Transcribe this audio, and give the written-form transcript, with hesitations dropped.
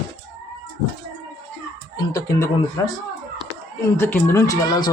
ఇంత కిందకు ఉంది ఫ్రెండ్స్, ఇంత కింద నుంచి వెళ్ళాల్సి.